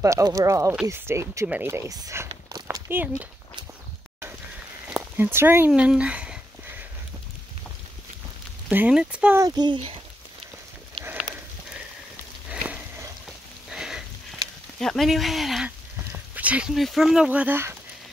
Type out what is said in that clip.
But overall, we stayed too many days. The end. It's raining. And it's foggy. Got my new hat on, protecting me from the weather.